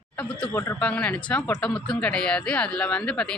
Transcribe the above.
கொட்டமுத்து போட்டிருப்பாங்கன்னு நினச்சோம். கொட்டமுத்தும் கிடையாது. அதில் வந்து பார்த்திங்கன்னா.